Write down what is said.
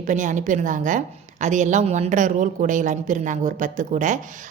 பண்ணி அனுப்பியிருந்தாங்க. அது எல்லாம் 1.5 ரோல் கூடைகள் அனுப்பியிருந்தாங்க, ஒரு 10 கூடை.